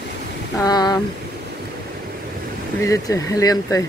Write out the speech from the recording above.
Видите, лентой.